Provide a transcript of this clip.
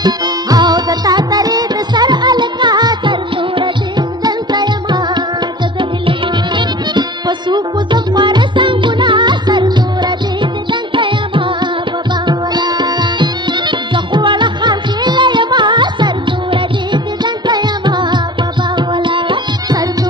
او د تا ترې د سر الکا سر توره دې دیدن ته یمه زه د علمه. په څوکو ځم خواره څنګونه سر توره دې دیدن ته یمه په بام ولاړه. زه خو وړه خان خېله یمه سر توره دې دیدن ته یمه په بام ولاړه. سر.